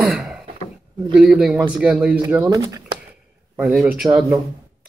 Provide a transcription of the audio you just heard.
Good evening once again, ladies and gentlemen. My name is Chad.